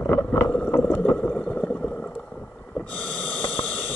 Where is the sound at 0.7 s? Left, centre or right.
Left; by 2.0 s centre.